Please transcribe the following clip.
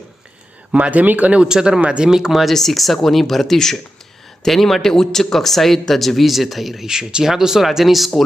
માધ્યમિક અને ઉચ્ચતર માધ્યમિકમાં જે શિક્ષકોની ભરતી છે તેની માટે ઉચ્ચ કક્ષાએ તજવીજ થઈ રહી છે. જી હા દોસ્તો, રાજ્યની સ્કૂલ.